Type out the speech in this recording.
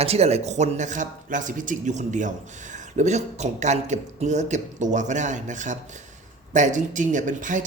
ที่หลาย ๆ คนนะครับ ราศีพิจิกอยู่คนเดียว หรือไม่ใช่ของการเก็บเนื้อเก็บตัวก็ได้นะครับ แต่จริง ๆ เนี่ยเป็นไพ่